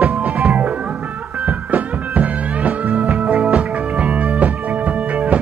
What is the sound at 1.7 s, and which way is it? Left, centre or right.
Music, right.